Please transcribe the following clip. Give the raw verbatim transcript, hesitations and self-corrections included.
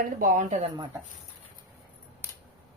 అనేది బాగుంటుంది అనమాట.